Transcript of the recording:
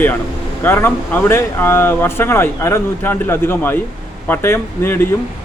കാരണം അവിടെ വർഷങ്ങളായി അരനൂറ്റാണ്ടിലധികമായി പട്ടയം നേടിയും.